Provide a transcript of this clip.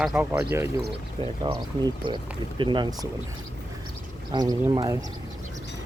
เขาก็เยอะอยู่ แต่ก็มีเปิดปิดเป็นบางส่วน ทางนี้ไหม